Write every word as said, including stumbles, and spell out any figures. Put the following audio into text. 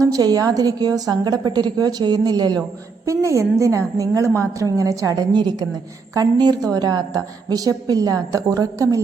ചെയ്യാതിരിക്കുകയോ സങ്കടപ്പെട്ടിരിക്കുകയോ ചെയ്യുന്നില്ലല്ലോ. പിന്നെ എന്തിനാ നിങ്ങൾ മാത്രം ഇങ്ങനെ ചടഞ്ഞിരിക്കുന്നത്? കണ്ണീർ തോരാത്ത, വിശപ്പില്ലാത്ത, ഉറക്കമില്ലാത്ത.